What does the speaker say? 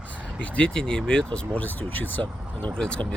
Их дети не имеют возможности учиться на украинском.